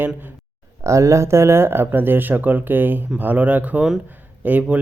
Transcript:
আল্লাহ তাআলা আপনাদের সকলকেই ভালো রাখুন এই বলে।